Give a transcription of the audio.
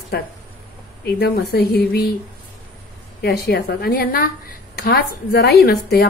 असतात, एकदम असं हिरवी अशी असतात आणि यांना खाज जराही नसते.